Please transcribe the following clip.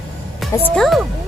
Let's go!